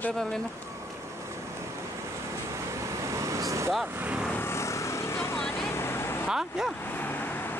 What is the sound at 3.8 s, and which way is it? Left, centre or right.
Speech, right.